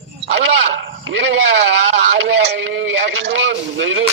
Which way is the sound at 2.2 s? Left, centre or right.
Right.